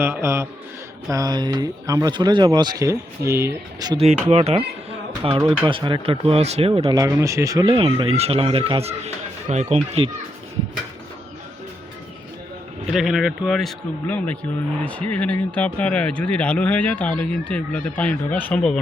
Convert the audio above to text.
আমরা চলে যাব আজকে এই শুধু এই টুয়াটা, আর ওই পাশে আরেকটা টুয়া আছে, ওটা লাগানো শেষ হলে আমরা ইনশাল্লাহ আমাদের কাজ প্রায় কমপ্লিট। এটা এখানে আগে টুয়ার স্ক্রুগুলো আমরা কীভাবে মেরেছি, এখানে কিন্তু আপনার যদি ঢালু হয়ে যায় তাহলে কিন্তু এগুলোতে পানি ঢোকার সম্ভাবনা।